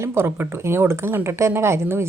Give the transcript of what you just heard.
പുറപ്പെട്ടു. ഇനി ഒടുക്കം കണ്ടിട്ട് തന്നെ കാര്യം.